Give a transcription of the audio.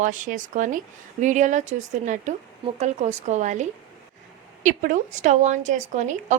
Wash చేసుకొని వీడియోలో చూస్తున్నట్టు ముక్కలు కోసుకోవాలి. ఇప్పుడు స్టవ్ ఆన్ చేసుకొని.